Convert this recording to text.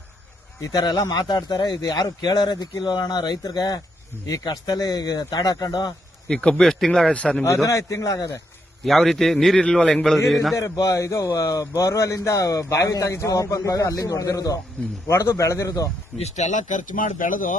ಈ ತರ ಎಲ್ಲ ಮಾತಾಡ್ತಾರೆ. ಇದು ಯಾರು ಕೇಳೋರೇ ದಿಕ್ಕಿಲ್ವಲ್ಲ ಅಣ್ಣ ರೈತರಿಗೆ ಈ ಕಷ್ಟದಲ್ಲಿ ತಾಡಾಕೊಂಡು. ಈ ಕಬ್ಬು ಎಷ್ಟು ತಿಂಗಳಾಗೈತೆ ಸರ್ ನಿಮ್ದು? 15 ತಿಂಗಳಾಗದೆ. ಯಾವ ರೀತಿ ನೀರಿರ್ಲಿಲ್ವಲ್ಲ, ಹೆಂಗ್ ಬೆಳೆದ್ರಿ ಇದನ್ನ? ನೀರಿಲ್ದೇ ಇದು ಬೋರ್ವೆಲ್ ಇಂದ ಬಾವಿ ತೆಗಿಸಿ, ಓಪನ್ ಬಾವಿ ಅಲ್ಲಿಂದ ಹೊಡೆದಿರೋದು, ಹೊಡೆದು ಬೆಳೆದಿರೋದು. ಇಷ್ಟೆಲ್ಲ ಖರ್ಚು ಮಾಡಿ ಬೆಳೆದು.